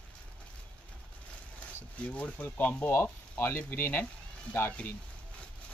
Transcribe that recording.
So beautiful combo of olive green and dark green.